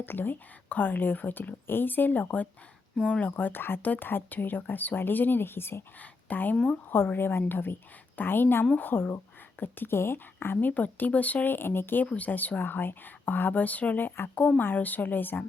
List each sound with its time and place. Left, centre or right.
0.0 s a woman's voice: left
3.2 s speech: left
6.0 s speech: left
6.9 s a woman's voice: left